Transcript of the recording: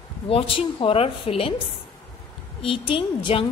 Watching horror films, eating junk.